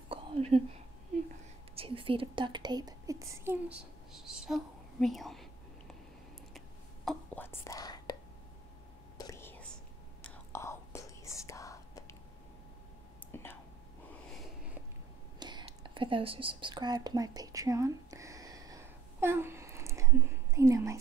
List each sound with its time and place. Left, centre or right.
0.1 s whispering: right
1.8 s speech: centre
7.1 s whispering: centre
9.2 s whispering: centre
13.3 s whispering: centre
15.3 s whispering: centre